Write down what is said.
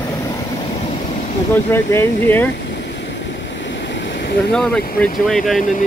It goes right round here. There's another big bridge away down in the